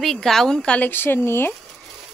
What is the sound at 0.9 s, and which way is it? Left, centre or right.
Speech, left.